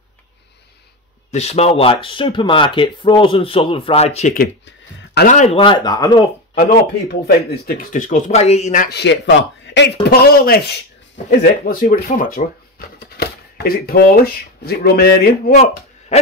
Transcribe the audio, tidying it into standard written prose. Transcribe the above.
They smell like supermarket frozen southern fried chicken. And I like that. I know people think it's disgusting. Why are you eating that shit for? It's Polish! Is it? Let's see where it's from, actually. Is it Polish? Is it Romanian? What?